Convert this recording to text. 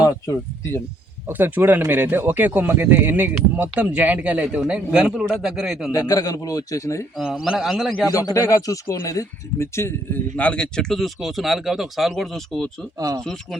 చూడు, తీయండి. ఒకసారి చూడండి మీరైతే, ఒకే కొమ్మకైతే ఎన్ని మొత్తం జాయింట్ కాయలు అయితే ఉన్నాయి. గనుపులు కూడా దగ్గర అయితే ఉంది. దగ్గర కనుపులు వచ్చేసినాయి. మన అంగళం గ్యాప్ ఇది ఒకటే కాదు చూసుకునేది, మిర్చి నాలుగైదు చెట్లు చూసుకోవచ్చు, నాలుగు కాబట్టి ఒక సాలు కూడా చూసుకోవచ్చు. చూసుకుంటే.